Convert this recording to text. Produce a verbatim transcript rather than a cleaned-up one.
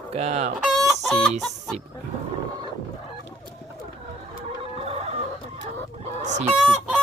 เก้าสี่สิบ สี่สิบ